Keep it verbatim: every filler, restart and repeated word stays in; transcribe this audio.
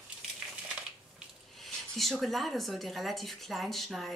Die Schokolade sollt ihr relativ klein schneiden.